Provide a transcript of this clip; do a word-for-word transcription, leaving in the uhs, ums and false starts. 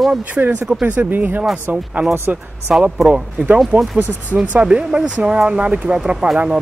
Uma diferença que eu percebi em relação à nossa sala Pro. Então é um ponto que vocês precisam de saber, mas assim, não é nada que vai atrapalhar na hora.